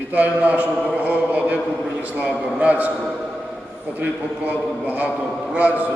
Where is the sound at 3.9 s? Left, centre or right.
Right.